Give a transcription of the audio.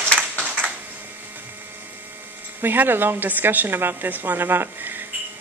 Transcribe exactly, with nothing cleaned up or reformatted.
We had a long discussion about this one, about.